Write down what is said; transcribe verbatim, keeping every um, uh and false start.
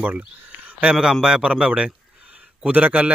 പാടില്ല. അത് നമുക്ക് അമ്പായപ്പറമ്പ് എവിടെ, കുതിരക്കല്ല്.